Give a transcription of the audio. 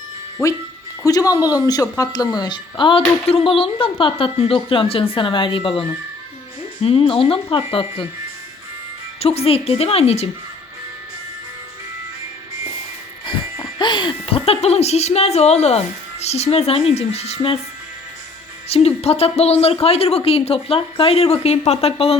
Uy, kocaman balonmuş o, patlamış. Aa, doktorun balonunu da mı patlattın, doktor amcanın sana verdiği balonu? Ondan mı patlattın? Çok zevkli değil mi anneciğim? Patlak balon şişmez oğlum. Şişmez anneciğim, şişmez. Şimdi patlak balonları kaydır bakayım, topla. Kaydır bakayım patlak balon.